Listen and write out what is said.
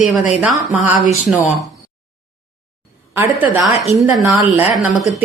தேவதை தான் மகாவிஷ்ணு. அடுத்ததா இந்த நாள்ல நமக்கு